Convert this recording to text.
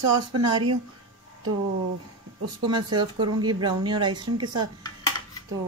Sauce बना रही हूँ, तो उसको मैं सर्व करूँगी ब्राउनी और आइसक्रीम के साथ। तो।